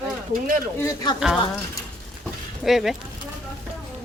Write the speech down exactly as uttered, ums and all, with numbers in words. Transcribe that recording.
동네로. 이게 다 들어와. 아. 왜, 왜?